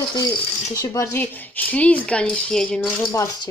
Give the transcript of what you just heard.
To się bardziej ślizga niż jedzie, no zobaczcie.